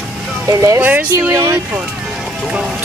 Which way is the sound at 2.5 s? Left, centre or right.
Centre.